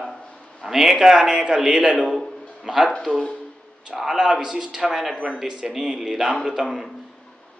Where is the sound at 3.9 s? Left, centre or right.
Centre.